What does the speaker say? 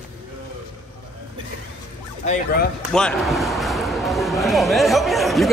Hey, bro. What? Come on, man. Help me out. You